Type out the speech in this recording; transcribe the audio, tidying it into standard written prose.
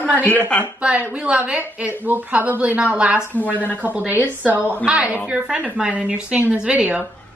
Money. Yeah. But we love it. It will probably not last more than a couple days. So hi, if you're a friend of mine and you're seeing this video,